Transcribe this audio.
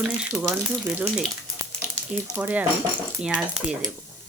সুগন্ধ বেরোলে এরপরে আমি পেঁয়াজ দিয়ে দেব।